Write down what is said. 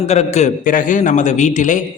பிறகு நமது வீட்டிலே.